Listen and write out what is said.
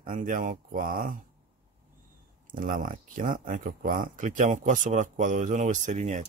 Andiamo qua nella macchina, ecco qua, clicchiamo qua sopra qua dove sono queste lineette.